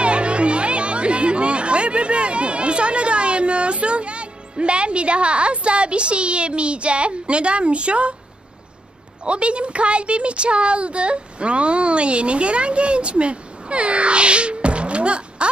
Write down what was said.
Hey bebe, sen neden yemiyorsun? Ben bir daha asla bir şey yemeyeceğim. Nedenmiş o? O benim kalbimi çaldı. Yeni gelen genç mi?